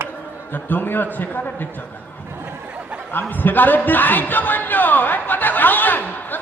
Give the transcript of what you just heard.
তা তুমিও সিগারেট দিচ্ছ কেন? আমি সিগারেট দিচ্ছি? তাই তো বললো, এক কথা কইলি।